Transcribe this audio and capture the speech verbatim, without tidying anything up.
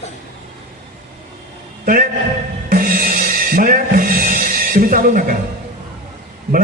तळ्यात मळ्यात तुम्ही चालू नका.